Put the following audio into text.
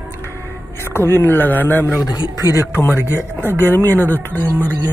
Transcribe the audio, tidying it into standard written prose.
इसको भी लगाना है मेरे को। देखिए फिर एक तो मर गया, इतना गर्मी है ना दोस्तों, देखिए मर गया।